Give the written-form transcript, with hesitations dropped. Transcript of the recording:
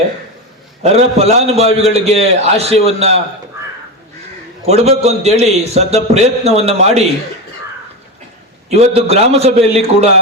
ಅರ್ಹ ಫಲಾನುಭವಿಗಳಿಗೆ ಆಶ್ರಯವನ್ನ ಕೊಡಬೇಕು ಅಂತೇಳಿ ಸದ್ದ ಪ್ರಯತ್ನವನ್ನು ಮಾಡಿ ಇವತ್ತು ಗ್ರಾಮ ಸಭೆಯಲ್ಲಿ ಕೂಡ.